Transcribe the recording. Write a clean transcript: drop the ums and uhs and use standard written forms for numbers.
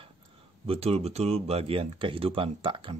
betul-betul bagian kehidupan takkan.